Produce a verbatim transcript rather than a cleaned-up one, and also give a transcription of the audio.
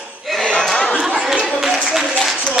You can come some of that.